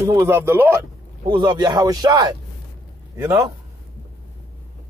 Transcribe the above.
Who is of the Lord, who is of Yahawashi, you know?